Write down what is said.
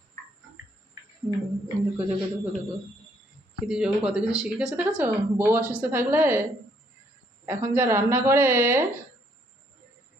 দেখো দেখো দেখো দেখো, ক্ষিতীশবাবু কত কিছু শিখে গেছে দেখেছো? বউ অসুস্থ থাকলে এখন যা রান্না করে।